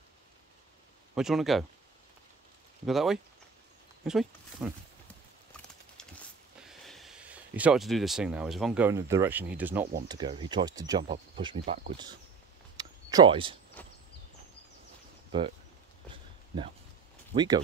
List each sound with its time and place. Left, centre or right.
1.1 s speech: centre
2.9 s speech: centre
5.9 s a sound: centre
10.0 s speech: centre
12.7 s a sound: centre
17.3 s speech: centre